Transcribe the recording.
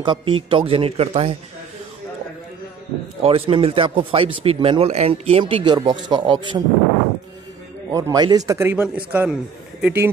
का peak torque generate करता है। और इसमें मिलते हैं आपको 5 speed manual and EMT gear box का ऑप्शन। और माइलेज तकरीबन इसका 18।